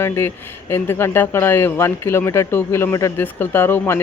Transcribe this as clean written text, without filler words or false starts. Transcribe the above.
అండి. ఎందుకంటే అక్కడ 1 కిలోమీటర్ 2 కిలోమీటర్ తీసుకెళ్తారు, మనీ.